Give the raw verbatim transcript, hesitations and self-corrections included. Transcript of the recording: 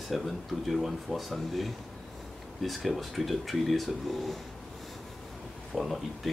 Seven two zero one four Sunday. This cat was treated three days ago for not eating.